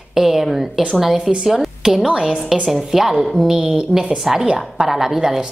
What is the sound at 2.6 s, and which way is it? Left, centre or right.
A woman's voice, centre.